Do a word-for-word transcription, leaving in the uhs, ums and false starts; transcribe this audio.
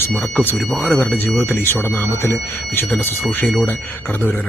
Miracles ഒരുപാട് പേരുടെ ജീവിതത്തിൽ ഈശോയുടെ നാമത്തിൽ വിശുദ്ധന്റെ ശുശ്രൂഷയിലൂടെ കടന്നു വരുവാൻ.